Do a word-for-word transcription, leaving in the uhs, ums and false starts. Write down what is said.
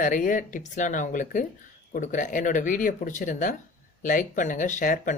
நிறைய டிப்ஸ்லாம் நான் உங்களுக்கு கொடுக்குறேன். என்னோடய வீடியோ பிடிச்சிருந்தா லைக் பண்ணுங்கள், ஷேர் பண்ணுங்கள்.